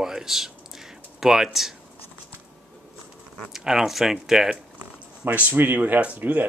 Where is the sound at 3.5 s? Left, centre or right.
Centre.